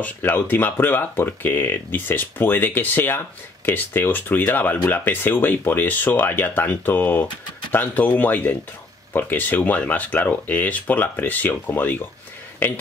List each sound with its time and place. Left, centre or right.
0.0 s speech: left